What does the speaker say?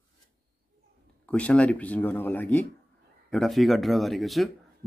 क्वेसनलाई represent गर्नको लागि एउटा फिगर ड्र गरेको छु।